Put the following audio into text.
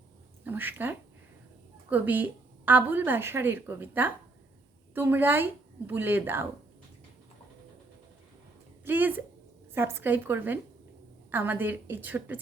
নমস্কার। কবি আবুল বাশারের কবিতা তোমরাই বলে দাও। প্লিজ সাবস্ক্রাইব করবেন আমাদের এই ছোট্ট।